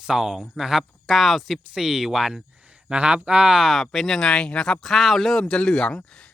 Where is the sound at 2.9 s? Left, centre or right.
Right.